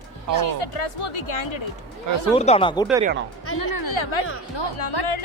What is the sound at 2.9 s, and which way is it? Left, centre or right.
Speech, centre.